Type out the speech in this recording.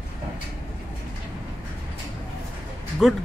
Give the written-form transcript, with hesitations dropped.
Good.